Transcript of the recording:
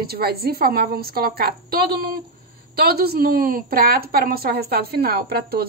A gente vai desenformar, vamos colocar todos num prato para mostrar o resultado final para todos.